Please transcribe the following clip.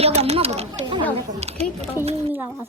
여기 없나 보다. 하면 안 될 것 같아. 지민이가 와서.